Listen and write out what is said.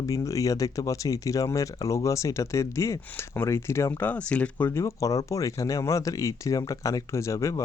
বিন্দু ইয়া দেখতে পাচ্ছি, ইথিরিয়ামের লোগো আছে, এটাতে দিয়ে আমরা ইথিরিয়ামটা সিলেক্ট করে দিব। করার পর এখানে আমাদের ইথিরিয়ামটা কানেক্ট হয়ে যাবে বা।